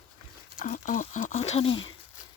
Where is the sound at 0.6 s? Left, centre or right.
Left.